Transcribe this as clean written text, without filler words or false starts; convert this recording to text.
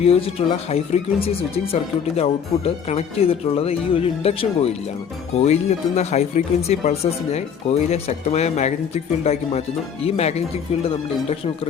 ഉപയോഗിച്ചിട്ടുള്ള high frequency switching സർക്യൂട്ടിന്റെ output connect ചെയ്തിട്ടുള്ളത് ഈ ഒരു ഇൻഡക്ഷൻ കോയിലാണ്. കോയിലെത്തുന്ന ഹൈ ഫ്രീക്വൻസി പൾസസിനെ കോയിലെ ശക്തമായ മാഗ്നറ്റിക് ഫീൽഡാക്കി മാറ്റുന്നു. ഈ മാഗ്നറ്റിക് ഫീൽഡ് നമ്മുടെ ഇൻഡക്ഷൻ കുക്കർ.